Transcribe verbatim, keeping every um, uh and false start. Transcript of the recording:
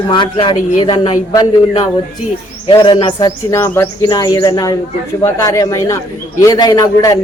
మాట్లాడి ఏదన్నా ఇబ్బంది ఉన్నా వచ్చి, ఎవరన్నా సచ్చినా బతికినా, ఏదన్నా శుభకార్యమైనా ఏదైనా కూడా.